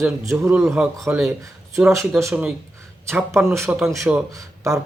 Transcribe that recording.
জহুরুল হক হলে 84.56%। তার।